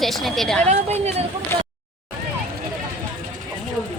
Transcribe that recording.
Station എത്തിയിട്ട് കാണാം.